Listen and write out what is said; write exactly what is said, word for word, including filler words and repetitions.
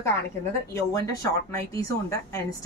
കാണിക്കുന്നത് യൗവന്റെ ഷോർട്ട് നൈറ്റീസും ഉണ്ട്.